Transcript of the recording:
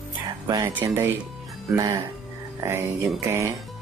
Và trên đây là những cái.